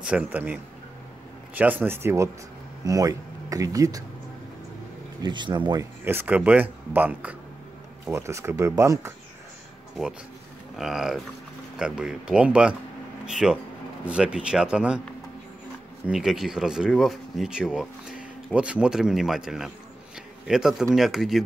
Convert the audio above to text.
Процентами. В частности, вот мой кредит, лично мой, СКБ банк. Вот СКБ банк, вот, как бы пломба, все запечатано, никаких разрывов, ничего. Вот смотрим внимательно. Этот у меня кредит.